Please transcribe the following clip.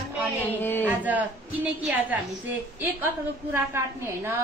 अनि आज किनकि आज हामी चाहिँ एक अर्काको कुरा काट्ने होइन।